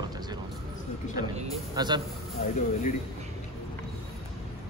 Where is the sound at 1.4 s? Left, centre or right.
Centre.